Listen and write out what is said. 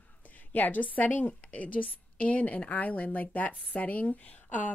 Yeah, just setting, just in an island, like that setting.